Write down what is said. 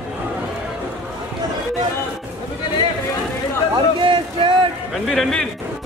Ranveer Ranveer.